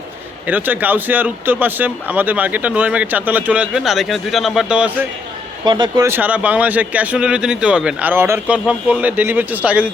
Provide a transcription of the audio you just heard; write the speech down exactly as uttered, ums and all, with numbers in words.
এটা হচ্ছে গাউসিয়ার উত্তর পাশে আমাদের মার্কেটটা, নুরানি মার্কেট চারতলা চলে আসবেন। আর এখানে দুইটা নাম্বার দেওয়া আছে, কন্ট্যাক্ট করে সারা বাংলাদেশে ক্যাশ অন ডেলিভারিতে নিতে পারবেন। আর অর্ডার কনফার্ম করলে ডেলিভারি চার্জটা আগে দিতে।